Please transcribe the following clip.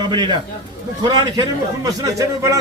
Kabul eyle. Bu Kur'an-ı Kerim okunmasına sebep olan.